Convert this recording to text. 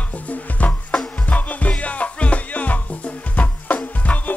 But we are from y'all.